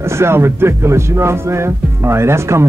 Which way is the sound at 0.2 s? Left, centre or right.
Right.